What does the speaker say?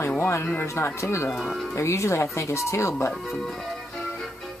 Only one, there's not two though. There usually, I think, is two, but.